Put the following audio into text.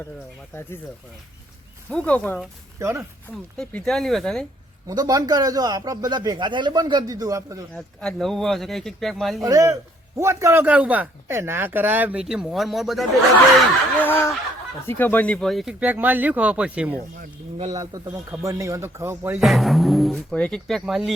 માતાજી છે પણ હું કહું પણ કયો ને. આમ તે પિતા નહીં હતા ને. હું તો બંધ કર્યો છો, આપણા બધા ભેગા થયા એટલે બંધ કરી દીધું આપણે તો. આજ નવું વર્ષ છે કે એક એક પેક મારી. અરે હું વાત કરો કારુબા, એ ના કરાય મીઠી મોર મોર બધા ભેગા થઈ. પછી ખબર નહીં પડે, એક એક પેક મારી લ્યું ખબર પડશે એમાં. ડુંગરલાલ તો તમને ખબર નહીં હોય તો ખબર પડી જાય. પણ એક એક પેક મારી.